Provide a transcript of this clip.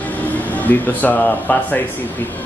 Dito sa Pasay City.